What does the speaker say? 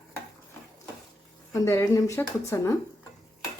ಒಂದೆರಡು ನಿಮಿಷ ಕುದ್ಸೋಣ.